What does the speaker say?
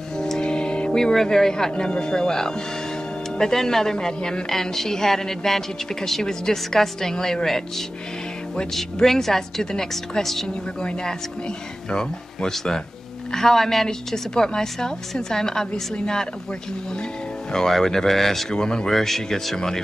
We were a very hot number for a while. But then Mother met him, and she had an advantage because she was disgustingly rich. Which brings us to the next question you were going to ask me. No? What's that? How I managed to support myself, since I'm obviously not a working woman. Oh, I would never ask a woman where she gets her money.